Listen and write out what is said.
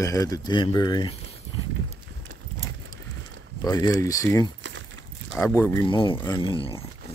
Head to Danbury. But yeah, you see, I work remote and